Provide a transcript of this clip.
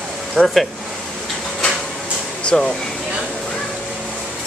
Perfect. So.